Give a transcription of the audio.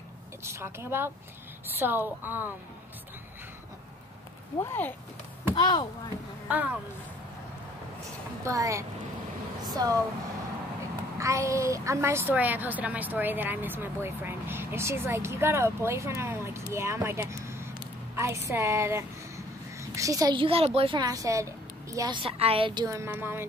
It's talking about. So, what? Oh, but, so, on my story, I posted on my story that I miss my boyfriend. And she's like, you got a boyfriend? And I'm like, yeah, my dad. She said, you got a boyfriend? I said, yes, I do. And my mom and